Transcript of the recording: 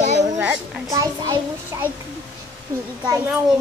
Guys, I wish I could meet you guys.